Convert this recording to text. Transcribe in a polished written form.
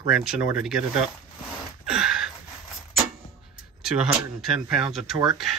Wrench in order to get it up to 110 pounds of torque.